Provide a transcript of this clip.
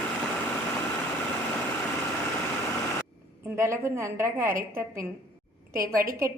இந்த அளவு நன்றாக அரைத்த பின் இதை வடிகட்டி.